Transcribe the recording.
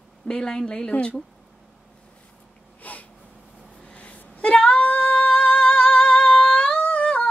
બે લાઈન લઈ લઉં છું.